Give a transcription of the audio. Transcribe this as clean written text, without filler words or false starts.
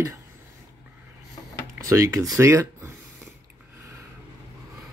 So you can see it.